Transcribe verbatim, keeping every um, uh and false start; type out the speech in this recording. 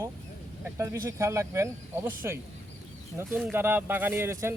একটা বিষয় খেয়াল রাখবেন, অবশ্যই নতুন যারা বাগানিয়ে রয়েছেন।